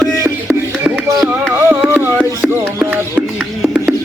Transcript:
ঘুমাইছো নাকি?